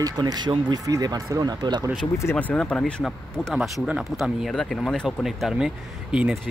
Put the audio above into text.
Conexión wifi de Barcelona, pero la conexión wifi de Barcelona para mí es una puta basura, una puta mierda que no me ha dejado conectarme y necesito.